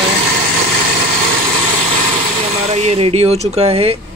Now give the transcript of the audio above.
हमारा ये रेडी हो चुका है।